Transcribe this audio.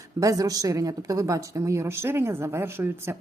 Без розширення. Тобто, ви бачите, мої розширення завершуються.